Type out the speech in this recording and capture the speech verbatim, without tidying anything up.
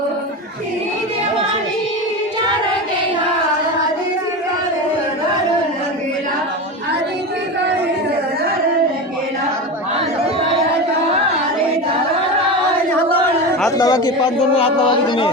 हात लावा की पाच जण हात लावा की तुम्ही.